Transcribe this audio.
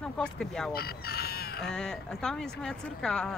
Kostkę białą. Tam jest moja córka.